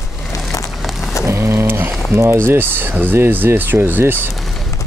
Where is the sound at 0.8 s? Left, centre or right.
Centre.